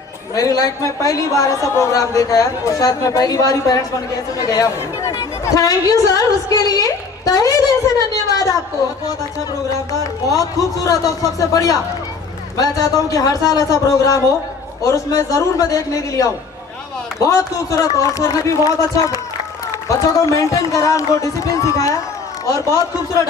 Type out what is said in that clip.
मेरी लाइफ में पहली बार ऐसा प्रोग्राम देखा है और शायद मैं पहली बार ही पेरेंट्स बन के ऐसे में गया हूँ। Thank you sir, उसके लिए तहे दिल से धन्यवाद आपको। बहुत बहुत अच्छा प्रोग्राम था, बहुत खूबसूरत और सबसे बढ़िया। मैं चाहता हूँ कि हर साल ऐसा प्रोग्राम हो और उसमें जरूर मैं देखने के लिए आऊँ। बहुत खूबसूरत और सर ने भी बहुत अच्छा बच्चों को मेंटेन करा, उनको डिसिप्लिन सिखाया और बहुत खूबसूरत।